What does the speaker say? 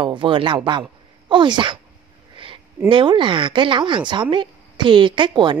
Vừa lảo bảo, ôi dào, nếu là cái lão hàng xóm ấy thì cái của.